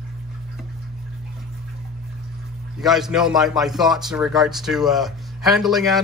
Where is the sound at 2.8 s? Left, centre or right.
Centre.